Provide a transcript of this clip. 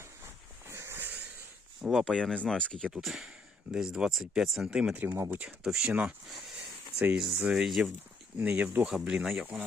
Лапа, я не знаю, скільки тут. Десь 25 сантиметрів, мабуть, товщина. Це із не Євдоха, блін, а як вона